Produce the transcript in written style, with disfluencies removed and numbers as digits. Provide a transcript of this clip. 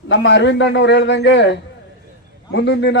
ನಮ್ಮ ಅರವಿಂದ್ ಅಣ್ಣವ್ರು ಹೇಳ್ದಂಗೆ ಮುಂದಿನ ದಿನ.